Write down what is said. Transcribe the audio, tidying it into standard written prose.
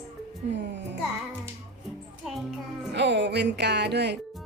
กา ใช่กา โอ้เป็นกาด้วย